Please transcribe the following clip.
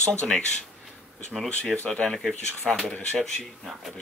Stond er niks. Dus Marloes heeft uiteindelijk eventjes gevraagd bij de receptie. Nou, hebben